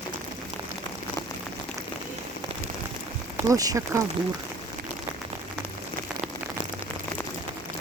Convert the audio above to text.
Площа Кавур.